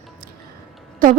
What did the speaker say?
তবে।